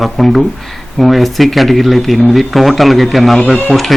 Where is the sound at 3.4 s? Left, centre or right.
Centre.